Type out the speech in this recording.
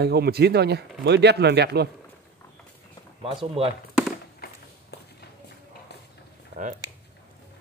2019 thôi nhé, mới đét lần đẹp luôn. Mã số 10. Đấy.